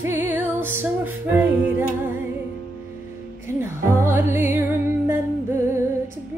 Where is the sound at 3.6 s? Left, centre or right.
Centre.